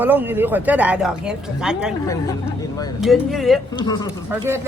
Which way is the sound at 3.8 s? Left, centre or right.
Centre.